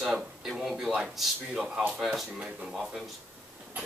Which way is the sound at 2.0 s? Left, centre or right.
Centre.